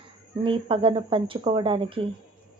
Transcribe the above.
నీ పగను పంచుకోవడానికి.